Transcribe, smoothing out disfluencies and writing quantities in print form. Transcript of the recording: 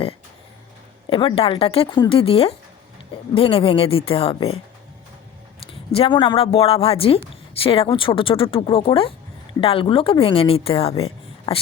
এবার ডালটাকে খুন্তি দিয়ে ভেঙে ভেঙে দিতে হবে। যেমন আমরা বড়া ভাজি সেরকম ছোট ছোট টুকরো করে ডালগুলোকে ভেঙে নিতে হবে। আর